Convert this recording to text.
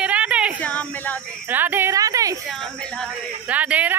राधे श्याम मिला दे, राधे राधे श्याम मिला दे, राधे।